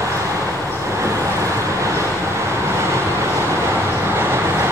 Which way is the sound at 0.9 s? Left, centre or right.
Right.